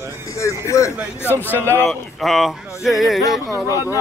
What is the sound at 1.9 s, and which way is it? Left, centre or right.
Speech, centre.